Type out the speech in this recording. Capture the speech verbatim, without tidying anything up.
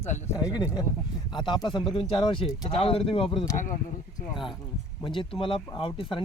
आहे की नाही? आता आपला संपर्क येऊन चार वर्षे आहे. त्याच्या अगोदर तुम्ही वापरत होते. हा, म्हणजे तुम्हाला आवटी सरांनी.